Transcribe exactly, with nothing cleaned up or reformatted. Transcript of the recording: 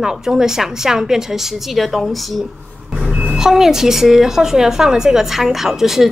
脑中的想象变成实际的东西。后面其实后学放的这个参考就是。